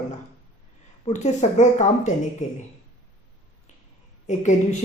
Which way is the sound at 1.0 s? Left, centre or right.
Left.